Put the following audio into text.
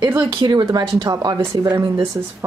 It'd look cuter with the matching top, obviously, but I mean, this is